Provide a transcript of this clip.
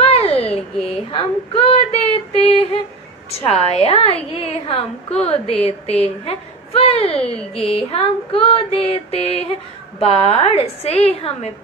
फल ये हमको देते हैं, छाया ये हमको देते हैं, फल ये हमको देते हैं, बाढ़ से हमें।